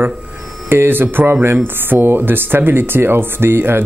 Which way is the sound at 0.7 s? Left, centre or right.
Right.